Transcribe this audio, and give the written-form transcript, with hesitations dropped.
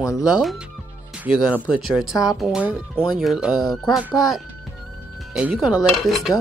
On low, you're going to put your top on your crock pot, and you're going to let this go.